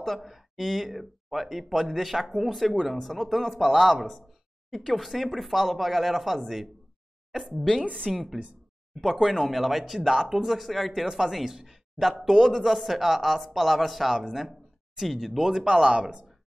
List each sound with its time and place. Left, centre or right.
0.2 s speech: centre
7.5 s a woman's voice: centre
8.1 s speech: centre
12.5 s speech: centre
15.6 s speech: right